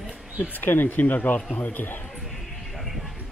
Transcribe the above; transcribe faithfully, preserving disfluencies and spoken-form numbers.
Gibt's keinen Kindergarten heute.